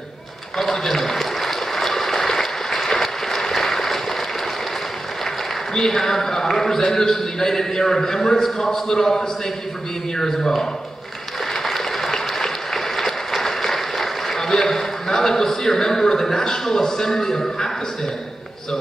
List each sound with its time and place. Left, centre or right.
0.6 s a man's voice: centre
1.2 s a sound: centre
5.8 s a man's voice: centre
11.6 s applause: centre
14.5 s a man's voice: centre